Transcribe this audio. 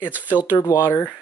It's filtered water.